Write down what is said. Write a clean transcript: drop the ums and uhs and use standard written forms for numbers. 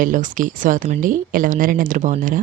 వ్లాగ్స్కి స్వాగతం అండి. ఎలా ఉన్నారండి? అందరూ బాగున్నారా?